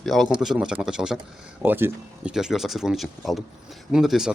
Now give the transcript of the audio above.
Bir havalı kompresörüm var çakmakla çalışan. Ola ki ihtiyaç duyarsak sırf onun için aldım. Bunun da tesisatı.